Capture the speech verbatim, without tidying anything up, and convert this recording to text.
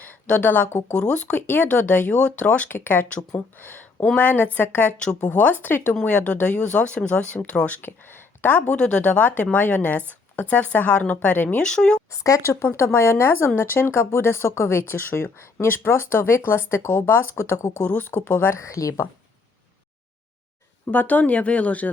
Додала кукурузку і додаю трошки кетчупу. У мене це кетчуп гострий, тому я додаю зовсім-зовсім трошки. Та буду додавати майонез. Оце все гарно перемішую. З кетчупом та майонезом начинка буде соковитішою, ніж просто викласти ковбаску та кукурузку поверх хліба. Батон я виложила.